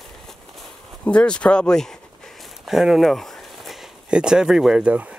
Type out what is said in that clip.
There's probably, I don't know. It's everywhere though.